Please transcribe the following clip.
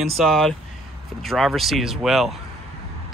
Inside for the driver's seat as well.